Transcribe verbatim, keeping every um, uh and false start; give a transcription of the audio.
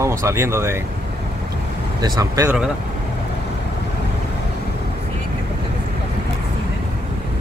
Vamos saliendo de, de San Pedro, ¿verdad? Sí, que porque.